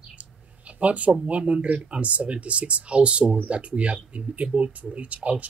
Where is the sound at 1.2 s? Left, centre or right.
Right.